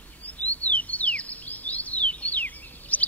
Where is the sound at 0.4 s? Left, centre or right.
Left.